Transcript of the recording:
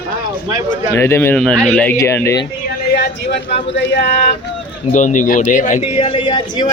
మీరైతే మీరు నన్ను లైక్ చేయండి. ఇంకా ఉంది ఇంకొకటి.